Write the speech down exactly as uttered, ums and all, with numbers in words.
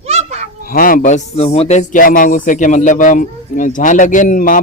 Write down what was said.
हाँ, बस હું તે જ કહેવા માંગુ છું કે મતલબ જ્યાં લગીન મા.